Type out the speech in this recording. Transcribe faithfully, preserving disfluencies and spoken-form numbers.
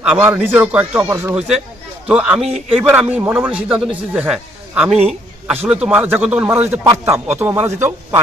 আমার নিজেরও কয়েকটা অপারেশন হয়েছে। তো আমি এইবার আমি মনে মনে সিদ্ধান্ত নিয়েছি যে হ্যাঁ, আমি আসলে তো মারা যখন তখন মারা যেতে পারতাম অথবা মারা যেতেও পারি।